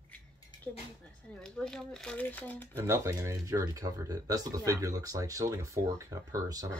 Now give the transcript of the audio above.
Get into this. Anyways, what were you saying? And nothing. I mean, you already covered it. That's what the figure looks like. She's holding a fork and a purse. I don't